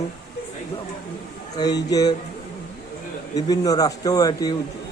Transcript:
এই যে বিভিন্ন রাষ্ট্র এটি।